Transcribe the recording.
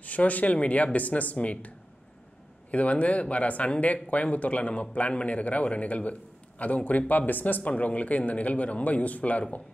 Social media business meet. இது வந்து வர சண்டே கோயம்புத்தூரில் நம்ம பிளான் பண்ணியிருக்கிற ஒரு நிகழ்வு. அதுவும் குறிப்பாக பிஸ்னஸ் பண்ணுறவங்களுக்கு இந்த நிகழ்வு ரொம்ப யூஸ்ஃபுல்லாக இருக்கும்.